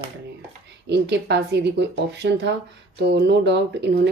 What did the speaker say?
रहे हैं। इनके पास यदि कोई ऑप्शन था तो नो डाउट इन्होंने।